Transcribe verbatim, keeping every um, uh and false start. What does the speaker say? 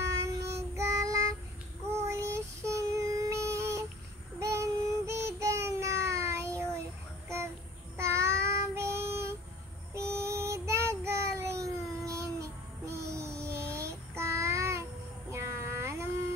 കുരിശിന്മേൽ ബന്ധിതനായൊരു കർത്താവേ, പീഡകളിങ്ങനെ നീയേക്കാൻ ഞാനും.